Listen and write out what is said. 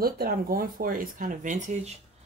Look that I'm going for is kind of vintage.